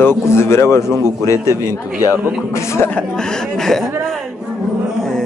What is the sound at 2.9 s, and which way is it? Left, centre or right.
A man's voice, centre.